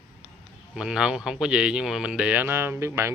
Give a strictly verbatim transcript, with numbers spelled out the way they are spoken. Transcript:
Mình không không có gì nhưng mà mình địa nó biết bạn.